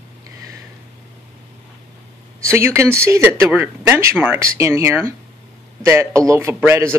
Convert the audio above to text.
So you can see that there were benchmarks in here that a loaf of bread is